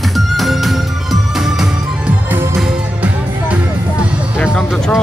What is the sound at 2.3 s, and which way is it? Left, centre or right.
Music, right.